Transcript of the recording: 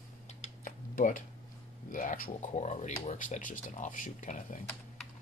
But the actual core already works. That's just an offshoot kind of thing.